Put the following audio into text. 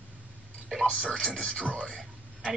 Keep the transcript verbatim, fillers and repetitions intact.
Search and destroy.